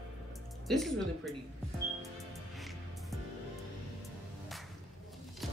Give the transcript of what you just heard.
This is really pretty.